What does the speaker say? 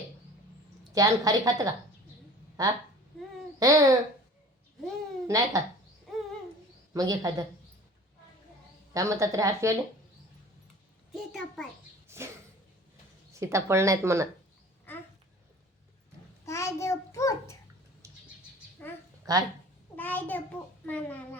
छान खारी खात का? हा हं. नाही खात? मग हे खात काय म्हणतात रे हर्षवाले? सीताफळ. सीताफळ नाहीत म्हणत. काय? काय? म्हणाला.